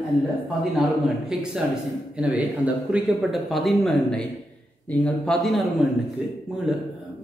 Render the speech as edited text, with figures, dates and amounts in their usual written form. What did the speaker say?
அல்ல, பதினறும எண் ஹெக்ஸாடிசின். எனவே அந்த குறிக்கப்பட்ட பதின்ம எண்ணை நீங்கள் பதினறும எண்ணுக்கு மீள